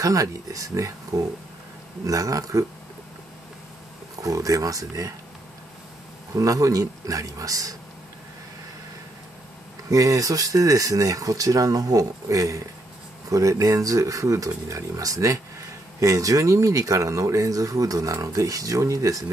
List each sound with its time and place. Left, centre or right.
0.0 s speech: right
4.2 s speech: right
6.3 s speech: right
9.8 s speech: right